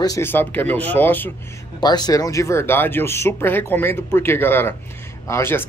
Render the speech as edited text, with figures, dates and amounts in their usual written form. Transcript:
Vocês sabem que é meu sócio, parceirão de verdade. Eu super recomendo porque, galera, a Gescar